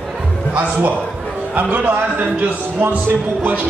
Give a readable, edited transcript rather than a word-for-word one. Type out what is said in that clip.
As well. I'm going to ask them just one simple question.